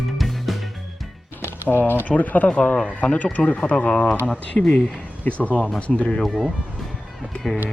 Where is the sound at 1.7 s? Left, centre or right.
Left.